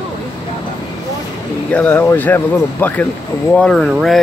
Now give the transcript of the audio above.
You gotta always have a little bucket of water and a rag.